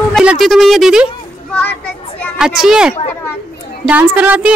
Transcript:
लगती तुम्हें ये दीदी? बहुत अच्छी है, डांस करवाती है।